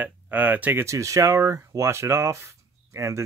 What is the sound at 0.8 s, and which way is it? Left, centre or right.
Speech, right.